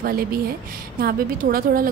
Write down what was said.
वाले भी है। यहाँ पे भी थोड़ा थोड़ा।